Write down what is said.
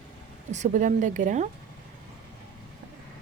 సుబుదం దగ్గర.